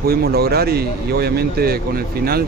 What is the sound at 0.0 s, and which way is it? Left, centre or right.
Speech, right.